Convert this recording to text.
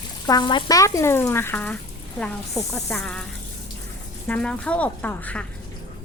วางไว้แป๊บหนึ่งนะคะ แล้วฟุกก็จะ นำน้องเข้าอบต่อค่ะ